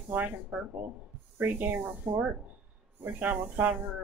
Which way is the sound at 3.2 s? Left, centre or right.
Right.